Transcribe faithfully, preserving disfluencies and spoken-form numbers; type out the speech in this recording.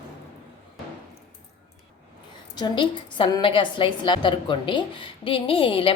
చూడండి, సన్నగా స్లైస్లా తరుక్కోండి దీన్ని.